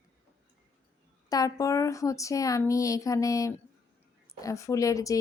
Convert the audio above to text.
তারপর হচ্ছে আমি এখানে ফুলের যে